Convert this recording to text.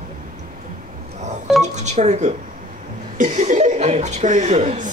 口からいく。口からいく。